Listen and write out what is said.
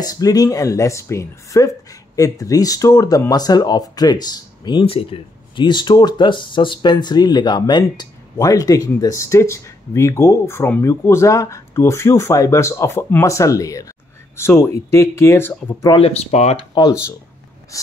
Less bleeding and less pain. Fifth, it restores the muscle of Treitz, means it restores the suspensory ligament. While taking the stitch, we go from mucosa to a few fibers of muscle layer. So it takes care of a prolapse part also.